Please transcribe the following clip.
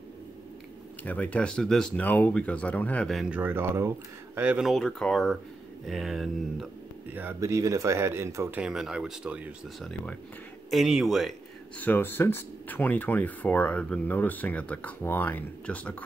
Have I tested this? No, because I don't have Android Auto. I have an older car, and yeah, but even if I had infotainment, I would still use this anyway. Anyway, so since 2024, I've been noticing a decline just across.